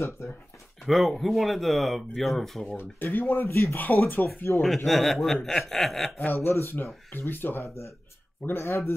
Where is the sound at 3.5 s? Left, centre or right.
Left.